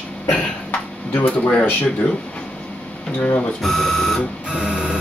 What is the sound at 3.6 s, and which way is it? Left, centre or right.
Speech, centre.